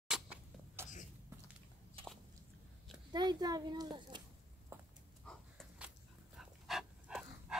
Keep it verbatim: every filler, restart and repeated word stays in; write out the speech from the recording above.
Dai, da, vino la.